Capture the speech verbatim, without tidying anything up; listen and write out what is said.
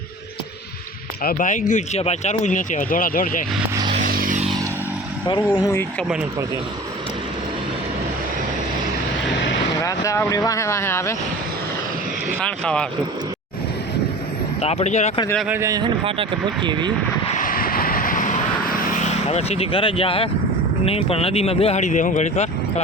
હવે ભાઈ ગયું જ છે ભાઈ, ચરવું જ નથી. હવે દોડા દોડ જાય, કરવું હું એ જ ખબર નથી પડતી એને. રાધા આપણી વાહે વાહે આવે ખાણ ખાવા હતું. તો આપણે જો રખડતી રખડતી અહીંયા છે ને ફાટકે પહોંચી એવી. હવે સીધી ઘરે જ જાહે નહીં, પણ નદીમાં બેહાડી દે હું ઘડીક વાર.